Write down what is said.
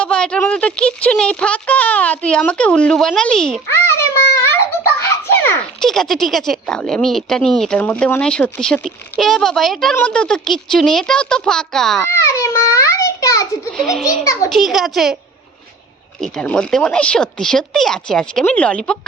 বাবা, এটার মধ্যে তো কিচ্ছু নেই, ফাঁকা। তুই আমাকে উল্লু বানালি। আরে মা, আরো দুটো আছে না। ঠিক আছে ঠিক আছে, তাহলে আমি এটা নিই। এটার মধ্যে মনে হয় সত্যি সত্যি। এ বাবা, এটার মধ্যেও তো কিচ্ছু নেই, এটাও তো ফাঁকা। আরে মা, আরেকটা আছে তো, তুমি চিন্তা করছো। ঠিক আছে, এটার মধ্যে মনে হয় সত্যি সত্যি আছে। আজকে আমি ললিপপ।